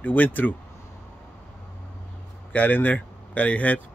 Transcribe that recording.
It went through. Got in there, got in your head.